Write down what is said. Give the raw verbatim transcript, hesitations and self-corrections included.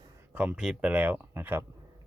complete ไปแล้วนะครับ